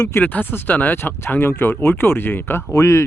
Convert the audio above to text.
구름길을 탔었잖아요. 작년 겨울, 올겨울이죠. 그러니까 올.